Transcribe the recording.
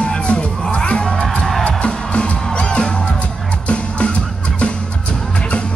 Have so far.